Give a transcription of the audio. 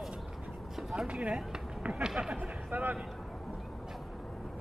안 움직이네. 사람이.